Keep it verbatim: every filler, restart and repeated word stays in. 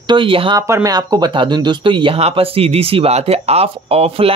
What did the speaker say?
तो यहाँ पर मैं आपको बता दूं दोस्तों, यहाँ पर सीधी सी बात है, आप ऑफलाइन।